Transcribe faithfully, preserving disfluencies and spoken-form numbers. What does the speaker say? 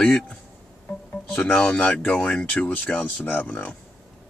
So now I'm not going to Wisconsin Avenue.